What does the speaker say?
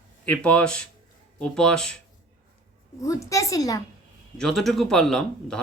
এপাশ ওপাশ ঘুরতেছিলাম। যতটুকু পারলাম।